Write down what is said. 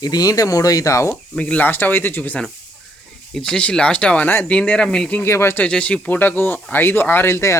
ఇది ఏంటంటే మూడో ఈత ఆవు. మీకు లాస్ట్ ఆవు అయితే చూపిస్తాను. ఇది వచ్చేసి లాస్ట్ ఆవనా. దీని దగ్గర మిల్కింగ్ కెపాసిటీ వచ్చేసి పూటకు 5-6 వెళ్తాయి.